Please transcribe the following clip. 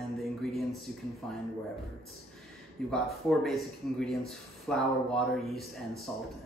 And the ingredients you can find wherever. You've got four basic ingredients: flour, water, yeast, and salt.